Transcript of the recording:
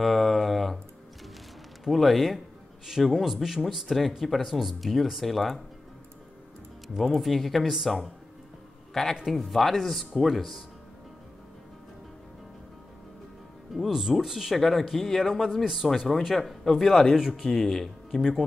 Pula aí. Chegou uns bichos muito estranhos aqui, parece uns beer, sei lá. Vamos vir aqui com a missão. Caraca, tem várias escolhas. Os ursos chegaram aqui e era uma das missões. Provavelmente é o vilarejo que me